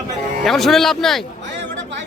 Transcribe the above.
এখন শুনে লাভ নাই।